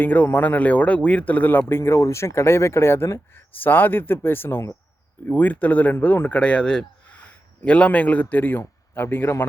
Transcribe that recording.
அப்படிங்கிற ஒரு மனநிலையோட உயிர்த்தெழுதல் அப்படிங்கிற ஒரு விஷயம் கிடையவே கிடையாதுன்னு சாதித்து பேசினவங்க. உயிர்த்தெழுதல் என்பது ஒன்று கிடையாது, எல்லாமே எங்களுக்கு தெரியும் அப்படிங்கிற.